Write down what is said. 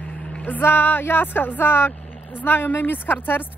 Ja za znajomymi z harcerstwa.